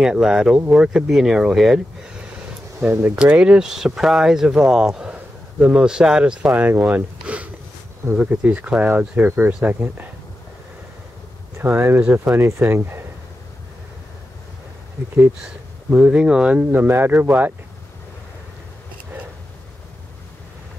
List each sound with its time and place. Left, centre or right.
0.0 s speech: centre
2.8 s speech: right
11.5 s speech: right
12.0 s speech: centre
12.4 s speech: right
15.9 s speech: centre
16.7 s speech: right